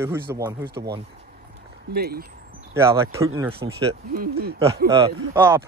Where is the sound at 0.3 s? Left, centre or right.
Centre.